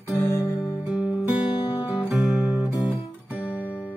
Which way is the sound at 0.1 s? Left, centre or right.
Left.